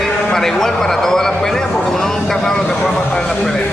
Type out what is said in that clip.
Para igual para todas las peleas, porque uno nunca sabe lo que pueda pasar en las peleas.